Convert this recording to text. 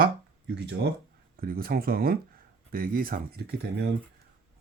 6이죠. 그리고 상수항은 빼기 3 이렇게 되면.